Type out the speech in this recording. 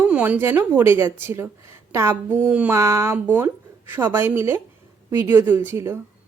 মন যেন ভরে যাচ্ছিল। টাব্বু, মা, বোন সবাই মিলে ভিডিও তুলছিল।